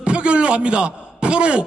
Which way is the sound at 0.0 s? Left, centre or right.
Right.